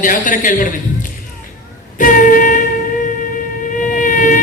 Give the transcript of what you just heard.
ಯಾವ ತರ ಕೇಳ್ಬಾರ್ದು.